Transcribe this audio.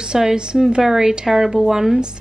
So some very terrible ones.